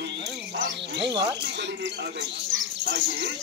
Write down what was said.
नहीं मार।